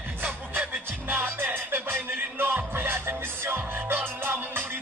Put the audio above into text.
Sabu keɓe jinnaaɓe ɓe mbaynori noon ko yaade mission ɗon laamu.